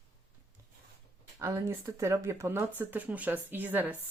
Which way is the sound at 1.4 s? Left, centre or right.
Right.